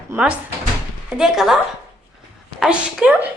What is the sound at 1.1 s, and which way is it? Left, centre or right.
Speech, centre.